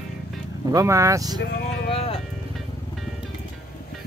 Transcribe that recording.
Monggo, Mas.